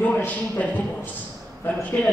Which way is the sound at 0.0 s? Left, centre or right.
Left.